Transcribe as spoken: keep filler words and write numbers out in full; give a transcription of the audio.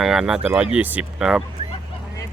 งานน่าจะร้อยยี่สิบนะครับ